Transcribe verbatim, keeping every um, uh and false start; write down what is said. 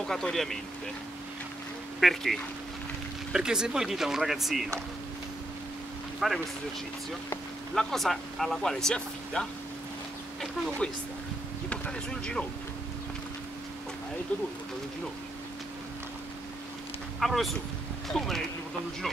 Provocatoriamente. Perché? Perché se voi dite a un ragazzino di fare questo esercizio, la cosa alla quale si affida è proprio questa: gli portate su il ginocchio. Oh, ma hai detto tu di portare il ginocchio. Ah, professore, tu me l'hai portato il ginocchio.